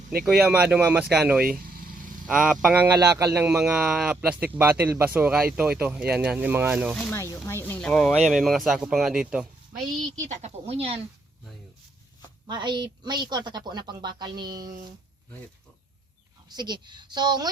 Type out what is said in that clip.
Ni Kuya Amado Mamas Kanoy, pangangalakal ng mga plastic bottle, basura, ito. Ayan, yan, yung mga ano. Ay, mayo, mayo ning laman. Oh, ayan, may mga sako pa nga dito. May kita ka po ngunyan. Mayo. May kwarta ka po na pangbakal ning Mayo po. Sige. So,